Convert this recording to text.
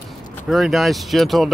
Very nice, gentle.